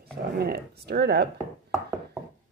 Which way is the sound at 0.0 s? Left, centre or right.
Right.